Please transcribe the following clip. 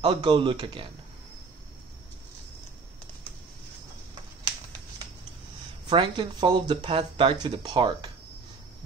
I'll go look again. Franklin followed the path back to the park.